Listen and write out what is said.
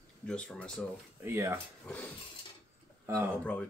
Just for myself. Yeah. So I'll probably